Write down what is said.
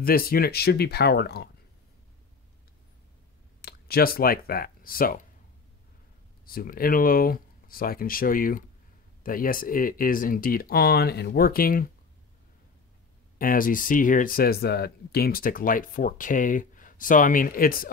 This unit should be powered on. Just like that. So, zoom it in a little so I can show you that yes, it is indeed on and working. As you see here, it says the GameStick Lite 4K. So, I mean, it's